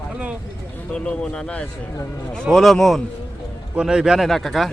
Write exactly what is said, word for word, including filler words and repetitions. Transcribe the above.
ষোলো মন আনা আছে। ষোলো মন। কোন এই ব্যানে না কাকা?